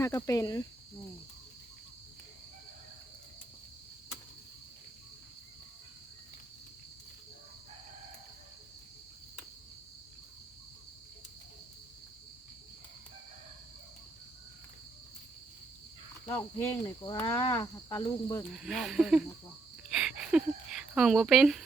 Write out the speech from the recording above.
หาก็เป็น แม่ ร้องเพลงหน่อยกว่าให้ป้าลุงเบิ่งให้พี่น้องเบิ่งนะกว่า ห้องบ่เป็น